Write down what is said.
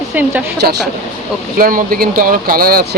Same 400 টাকা। ওকে, এগুলোর মধ্যে কিন্তু আরো কালার আছে।